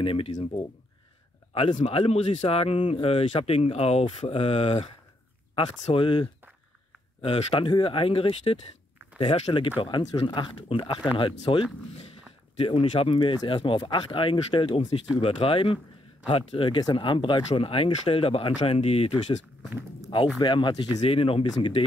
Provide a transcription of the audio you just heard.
Mit diesem Bogen. Alles in allem muss ich sagen, ich habe den auf 8 Zoll Standhöhe eingerichtet. Der Hersteller gibt auch an zwischen 8 und 8,5 Zoll. Und ich habe mir jetzt erstmal auf 8 eingestellt, um es nicht zu übertreiben. Hat gestern Abend bereits schon eingestellt, aber anscheinend durch das Aufwärmen hat sich die Sehne noch ein bisschen gedehnt.